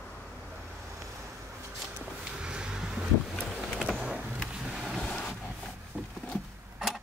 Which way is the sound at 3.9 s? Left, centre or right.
Centre.